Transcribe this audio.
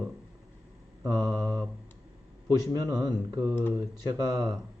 보시면은 제가